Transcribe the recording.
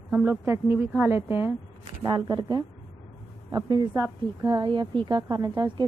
हम लोग चटनी भी खा लेते हैं डाल करके। अपने जैसा आप तीखा या फीका खाना चाहो उसके।